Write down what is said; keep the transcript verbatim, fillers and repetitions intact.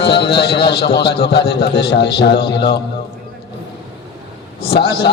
সমস্ত কাজে তাদেরকে সাথ দিল।